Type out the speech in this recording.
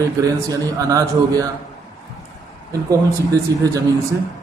Grains यानी अनाज हो गया, इनको हम सीधे सीधे ज़मीन से।